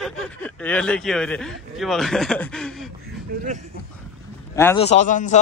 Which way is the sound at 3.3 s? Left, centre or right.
Right.